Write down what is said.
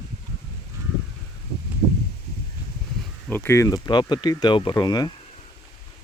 Okay, இந்த property தேவைப்படுறவங்க.